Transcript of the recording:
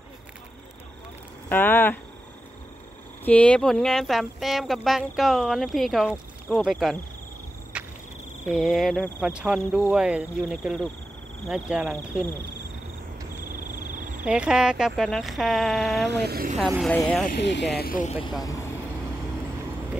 โอเคผลงาน3 แต้มกลับบ้านก่อนให้พี่เขากู้ไปก่อน โอเคปลาช่อนด้วยอยู่ในกระลุกน่าจะหลังขึ้น โอเคค่ะกลับกันนะคะมืดทำแล้วให้พี่แกกู้ไปก่อน